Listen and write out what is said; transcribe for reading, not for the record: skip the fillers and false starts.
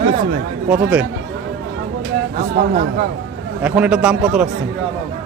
কততে? এখন এটার দাম কত রাখছেন?